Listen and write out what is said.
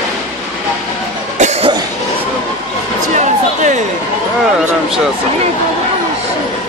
راه مشى صحيح.